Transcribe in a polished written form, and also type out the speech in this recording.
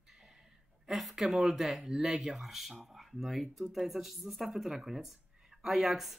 FK Molde, Legia Warszawa. No i tutaj zostawmy to na koniec. Ajax,